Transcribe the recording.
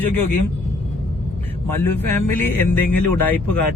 നോക്കി, മല്ലു ഫാമിലി എന്തെങ്കിലും ഉടായ്പ.